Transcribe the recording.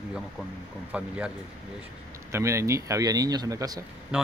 Digamos, con familiares de ellos. ¿También había niños en la casa? No.